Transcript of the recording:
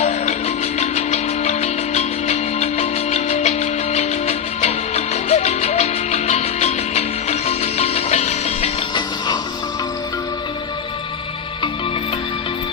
(no speech)